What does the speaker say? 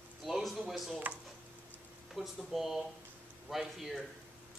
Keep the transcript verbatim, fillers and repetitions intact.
Blows the whistle, puts the ball right here.